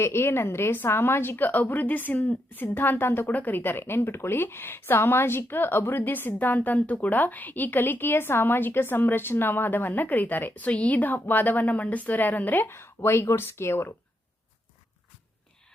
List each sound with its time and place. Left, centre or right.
0.0 s a woman's voice: left
12.6 s a woman's voice: left